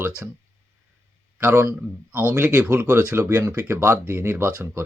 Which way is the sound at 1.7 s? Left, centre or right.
Right.